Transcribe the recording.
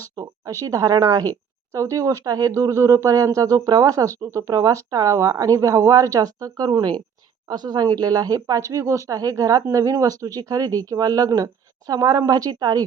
असतो अशी धारणा आहे. चौथी गोष्ट आहे, दूरदूरपर्यंतचा जो प्रवास असतो तो प्रवास टाळावा आणि व्यवहार जास्त करू नये असं सांगितलेलं आहे. पाचवी गोष्ट आहे, घरात नवीन वस्तूची खरेदी किंवा लग्न समारंभाची तारीख.